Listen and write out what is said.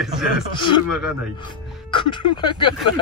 車がない。車がない。